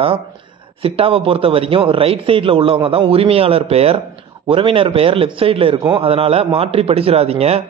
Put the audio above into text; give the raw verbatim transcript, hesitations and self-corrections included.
சிட்டாவை பொறுத்த வரைக்கும் ரைட் சைடில் உள்ளவங்க தான் உரிமையாளர் பெயர், உறவினர் பெயர் லெஃப்ட் சைடில் இருக்கும். அதனால் மாற்றி படிச்சிடாதீங்க.